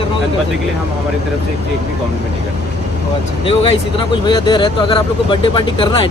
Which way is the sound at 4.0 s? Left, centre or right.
Centre.